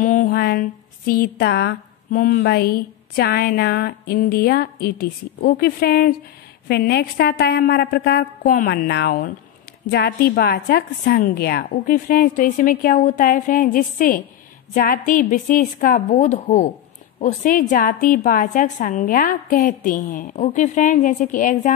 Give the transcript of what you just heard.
Mohan, Sita, Mumbai, China, India, ETC। Okay friends, फिर next आता है हमारा प्रकार कॉमन नाउन, जातिवाचक संज्ञा। ओके फ्रेंड्स, तो इसमें क्या होता है फ्रेंड्स, जिससे जाति विशेष का बोध हो उसे जातिवाचक संज्ञा कहते हैं। ओके फ्रेंड्स, जैसे कि।